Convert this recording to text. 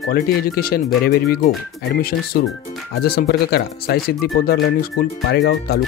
Quality education wherever we go. Admission सुरू. आजच संपर्क करा. साई सिद्धी पोद्दार लर्निंग स्कूल, पारेगाव, तालुका.